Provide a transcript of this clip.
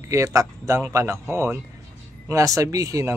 Takdang panahon nga sabihin ng